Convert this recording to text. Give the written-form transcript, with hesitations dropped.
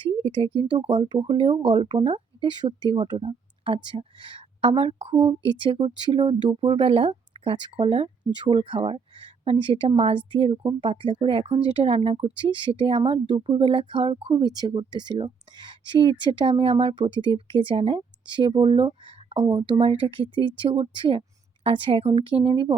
এটা কিন্তু গল্প হলেও গল্প না, এটা সত্যি ঘটনা। আচ্ছা, আমার খুব ইচ্ছে করছিল দুপুরবেলা কাঁচকলার ঝোল খাওয়ার। মানে সেটা মাছ দিয়ে এরকম পাতলা করে এখন যেটা রান্না করছি সেটাই আমার দুপুরবেলা খাওয়ার খুব ইচ্ছে করতেছিল। সেই ইচ্ছেটা আমি আমার পতিদেবকে জানাই। সে বলল, "ও তোমার এটা খেতে ইচ্ছে করছে? আচ্ছা এখন কি এনে দিব?"